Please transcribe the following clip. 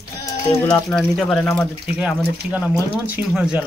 এগুলো আপনারা নিতে পারেন আমাদের থেকে। আমাদের ঠিকানা ময়মনসিংহ জেলা।